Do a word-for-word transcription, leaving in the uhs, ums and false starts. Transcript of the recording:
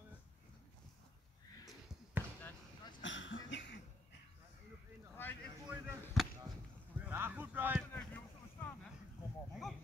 Ja, goed Brian. Kom op.